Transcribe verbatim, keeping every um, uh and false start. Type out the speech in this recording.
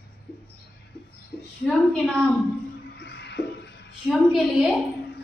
शिवम के नाम, शिवम के लिए।